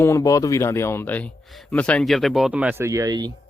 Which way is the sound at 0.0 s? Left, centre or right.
Centre.